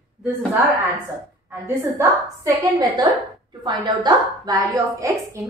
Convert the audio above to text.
This is our answer. And this is the second method to find out the value of x in